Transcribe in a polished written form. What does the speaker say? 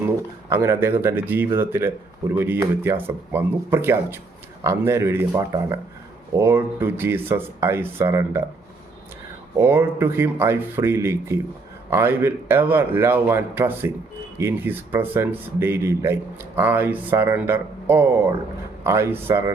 അങ്ങനെ അദ്ദേഹം തന്റെ ജീവിതത്തിൽ ഒരു വലിയ വ്യത്യാസം വന്നു പ്രഖ്യാപിച്ചു. അന്നേരം എഴുതിയ പാട്ടാണ് "All to Jesus I surrender, all to Him I freely give. I will ever love and trust Him, in His presence daily live. I surrender all, I surrender."